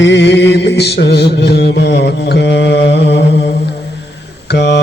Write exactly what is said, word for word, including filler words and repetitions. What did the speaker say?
നിശബ്ദമാക്കാം.